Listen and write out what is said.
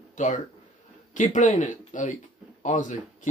Dart. Keep playing it. Like, honestly, keep.